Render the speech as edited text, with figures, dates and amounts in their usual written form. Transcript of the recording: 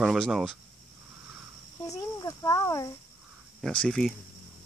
Front of his nose. He's eating the flower. Yeah, see if he...